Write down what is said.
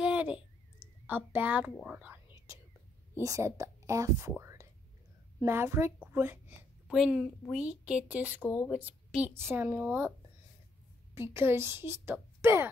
Said a bad word on YouTube. He said the F word. Maverick, when we get to school, let's beat Samuel up because he's the best.